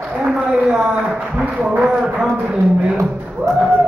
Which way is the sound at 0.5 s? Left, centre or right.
Centre.